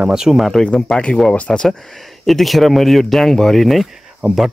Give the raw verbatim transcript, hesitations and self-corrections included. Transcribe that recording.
छु। माटो एकदम पाकेको अवस्था छ। यतिखेर मैले यो ड्याङभरि नै।